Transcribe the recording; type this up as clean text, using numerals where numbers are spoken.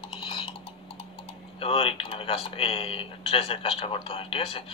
এভাবে রেক্টেঙ্গেলের কাজ, এই ট্রেসের কাজটা করতে হয়, ঠিক আছে।